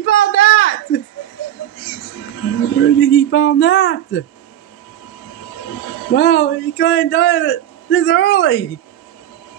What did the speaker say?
Found that? Where did he found that? Wow, he kind of died this early.